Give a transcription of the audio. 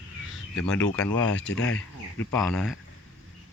เดี๋ยวมาดูกันว่าจะได้หรือเปล่านะฮะ